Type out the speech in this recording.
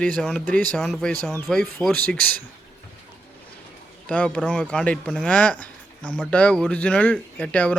373757546. தேவைப்படுறவங்க காண்டாக்ட் பண்ணுங்கள். நம்மகிட்ட ஒரிஜினல் எட்டயபுரம்.